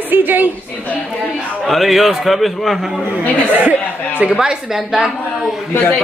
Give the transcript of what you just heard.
CJ. Adios, cabeza. Say goodbye, Samantha.